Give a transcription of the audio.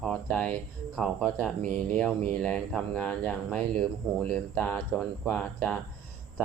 พอใจ เขาก็จะมีเรี่ยวมีแรงทำงานอย่างไม่ลืมหูลืมตาจนกว่าจะ